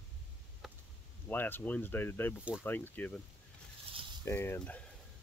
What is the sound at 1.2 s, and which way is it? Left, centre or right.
Speech, centre.